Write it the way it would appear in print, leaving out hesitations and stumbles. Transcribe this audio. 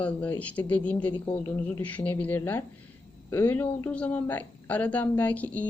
işte dediğim dedik olduğunuzu düşünebilirler. Öyle olduğu zaman aradan belki iyi.